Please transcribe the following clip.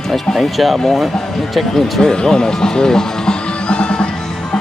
Nice paint job on it. Let me check the interior. Really nice interior.